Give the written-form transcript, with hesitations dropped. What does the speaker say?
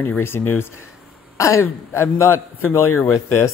Racing News. I'm not familiar with this.